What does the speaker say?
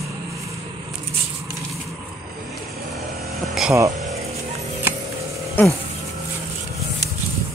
A phah.